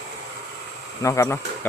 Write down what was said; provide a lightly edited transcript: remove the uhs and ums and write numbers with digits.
เนาะครับเนาะ